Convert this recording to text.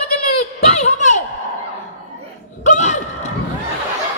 তাই হবে। কুমার।